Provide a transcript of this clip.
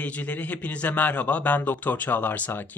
İzleyicileri hepinize merhaba. Ben Doktor Çağlar Sakin.